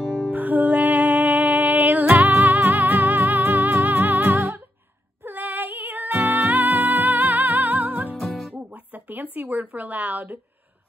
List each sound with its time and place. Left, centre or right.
0.0 s music: centre
0.3 s music: right
8.2 s music: centre
8.7 s a sound: right